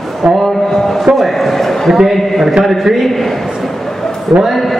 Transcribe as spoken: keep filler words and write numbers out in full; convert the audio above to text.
Or co-ed. Okay, on the count of three. One.